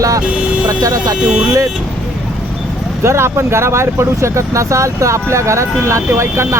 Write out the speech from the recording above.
प्रचारासाठी उरलेत. जर आपण घराबाहेर पडू शकत नसाल तर आपल्या घरातील नातेवाईकांना.